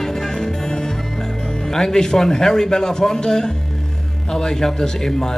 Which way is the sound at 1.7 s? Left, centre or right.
Centre.